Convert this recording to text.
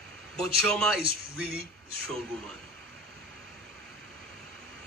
But Chioma is really a strong woman.